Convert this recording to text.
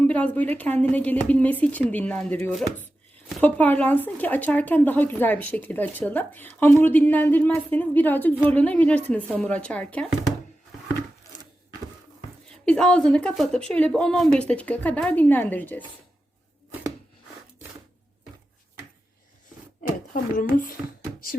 Biraz böyle kendine gelebilmesi için dinlendiriyoruz. Toparlansın ki açarken daha güzel bir şekilde açalım. Hamuru dinlendirmezseniz birazcık zorlanabilirsiniz hamur açarken. Biz ağzını kapatıp şöyle bir 10-15 dakika kadar dinlendireceğiz. Evet, hamurumuz şimdi.